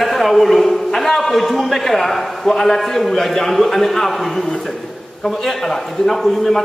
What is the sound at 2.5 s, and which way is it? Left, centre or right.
A man's voice, centre.